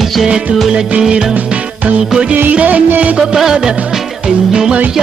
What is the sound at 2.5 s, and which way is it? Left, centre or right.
Music, right.